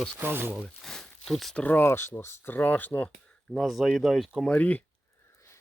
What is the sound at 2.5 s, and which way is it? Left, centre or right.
Speech, left.